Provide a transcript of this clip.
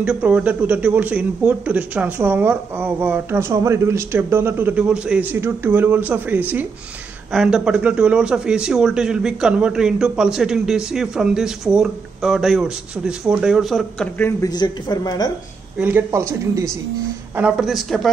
To provide the 230 volts input to this transformer, it will step down the 230 volts AC to 12 volts of AC, and the particular 12 volts of AC voltage will be converted into pulsating DC from these four diodes. So these four diodes are connected in bridge rectifier manner. We will get pulsating DC, and after this capacitor.